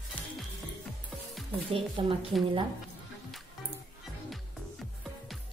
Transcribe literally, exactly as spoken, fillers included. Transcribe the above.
এই যে এটা মাখিয়ে নিলাম।